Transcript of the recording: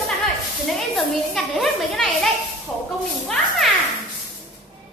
Các bạn ơi, từ nãy giờ mình đã nhặt được hết mấy cái này đấy. Khổ công mình quá mà.